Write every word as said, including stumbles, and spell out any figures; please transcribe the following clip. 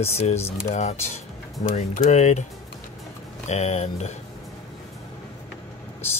This is not marine grade and